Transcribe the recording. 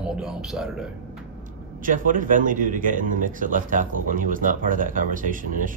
Dome Saturday. Jeff, what did Venli do to get in the mix at left tackle when he was not part of that conversation initially?